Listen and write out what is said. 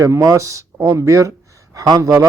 Şemmas. 11 Hanzala.